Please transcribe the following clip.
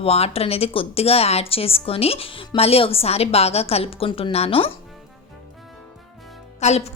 Water అనేది కొద్దిగా add చేసుకొని మళ్ళీ ఒకసారి బాగా కలుపుకుంటున్నాను.